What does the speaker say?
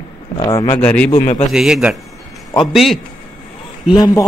मैं गरीब हूँ, मेरे पास यही है अभी।